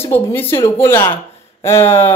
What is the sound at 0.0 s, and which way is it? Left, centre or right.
Speech, centre.